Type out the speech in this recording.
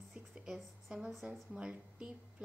Sixth is Samuelson's multi.